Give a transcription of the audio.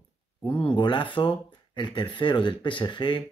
Con un golazo, el tercero del PSG.